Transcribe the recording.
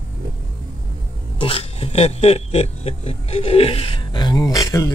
Uncle.